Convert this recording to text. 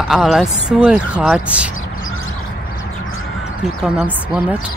Ale słychać. Tylko nam słoneczko.